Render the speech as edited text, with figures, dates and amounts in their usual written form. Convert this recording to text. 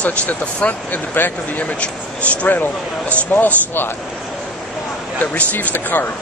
Such that the front and the back of the image straddle a small slot that receives the card.